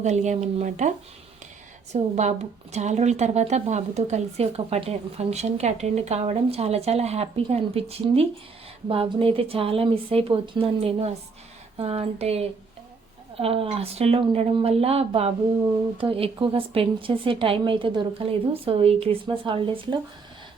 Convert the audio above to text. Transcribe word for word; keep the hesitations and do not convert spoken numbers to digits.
గలిగామన్నమాట. So బాబు చాలా రోజుల తర్వాత బాబుతో కలిసి ఒక ఫంక్షన్కి అటెండ్ కావడం చాలా చాలా హ్యాపీగా అనిపించింది. బాబునైతే చాలా మిస్ అయిపోతున్నాను నేను. అంటే హాస్టల్లో ఉండడం వల్ల బాబుతో ఎక్కువగా స్పెండ్ చేసే టైం అయితే దొరకలేదు. సో ఈ క్రిస్మస్ హాలిడేస్లో.